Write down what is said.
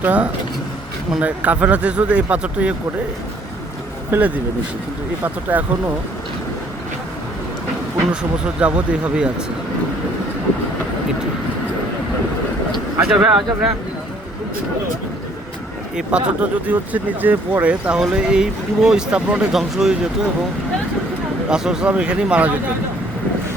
মানে কাফেররা চেয়েছিল যে এই পাথরটা ইয়ে করে ফেলে দিবে নিচে, কিন্তু এই পাথরটা এখনও 1500 বছর যাবৎ এইভাবেই আছে। এটি এই পাথরটা যদি হচ্ছে নিচে পড়ে তাহলে এই পুরো স্থাপনাটা ধ্বংস হয়ে যেত এবং রাসূল সাল্লাম এখানেই মারা যেতেন।